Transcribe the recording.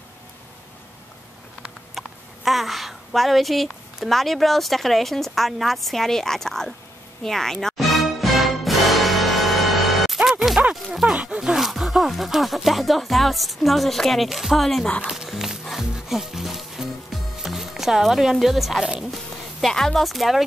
Waluigi, the Mario Bros. Decorations are not scary at all. Yeah, I know. Those are scary. Holy mama. So what are we gonna do this Halloween? The Elmo's never